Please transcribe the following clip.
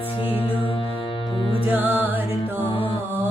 ছিল পূজার।